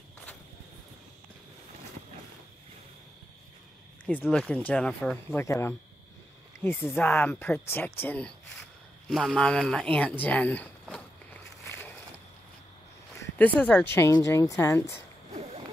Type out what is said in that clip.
He's looking, Jennifer. Look at him. He says, I'm protecting my mom and my Aunt Jen. This is our changing tent.